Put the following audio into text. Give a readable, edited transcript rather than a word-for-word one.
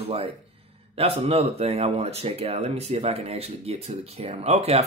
Like, that's another thing I want to check out. Let me see if I can actually get to the camera. Okay, I